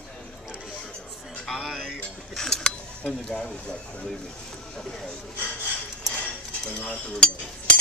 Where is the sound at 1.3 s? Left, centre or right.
Centre.